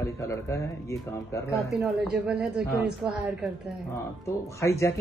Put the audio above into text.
लिखा लड़का है, ये काम कर रहा है, काफी नॉलेजेबल है, तो क्यों इसको हायर करता है। हाँ, तो हाईजैकिंग।